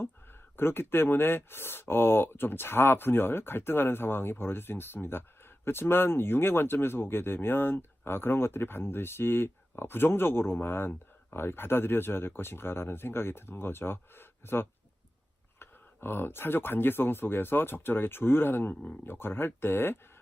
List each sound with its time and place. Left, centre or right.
0.5 s speech: left
18.7 s speech: centre
19.0 s speech: left